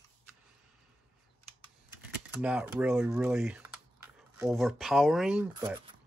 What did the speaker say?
Not really, really overpowering, but